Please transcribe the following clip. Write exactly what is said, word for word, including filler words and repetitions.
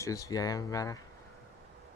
Czy zwiałem w miarę?